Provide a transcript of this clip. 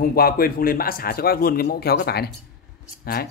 Hôm qua quên không lên mã xả cho các bác luôn cái mẫu kéo cắt vải này. Đấy.